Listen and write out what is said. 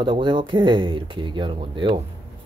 생각해. 이렇게 얘기하는 건데요.